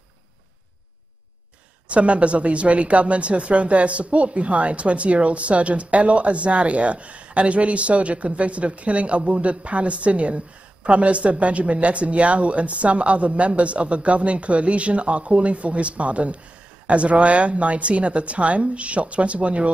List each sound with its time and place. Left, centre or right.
1.9 s a woman's voice: right